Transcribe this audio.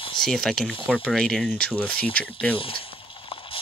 See if I can incorporate it into a future build.